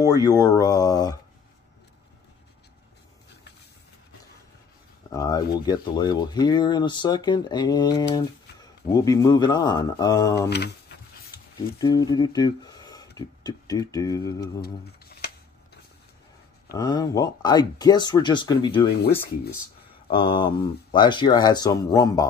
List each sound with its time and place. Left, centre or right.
0.1 s speech: centre
5.1 s speech: centre
11.8 s speech: centre
16.7 s speech: centre
20.1 s speech: centre